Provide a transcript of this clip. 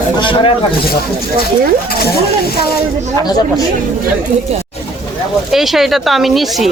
এই শাড়িটা তো আমি নিছি।